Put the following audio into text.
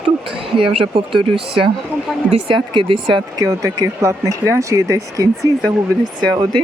Тут, я вже повторюся, десятки-десятки отаких платних пляжів, і десь в кінці загубиться один.